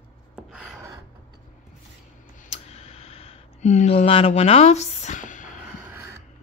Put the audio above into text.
A lot of one-offs.